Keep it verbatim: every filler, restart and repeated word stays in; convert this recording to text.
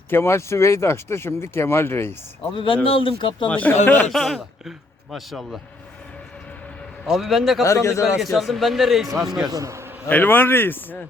Kemal Süveydaş'tı, şimdi Kemal Reis. Abi ben de aldım kaptanlık Maşallah. belgesi. Maşallah. Maşallah. Abi ben de kaptanlık Herkese rast belgesi aldım. Ben de reisim bundan Rast gelsin. sonra. Elvan Reis. Evet.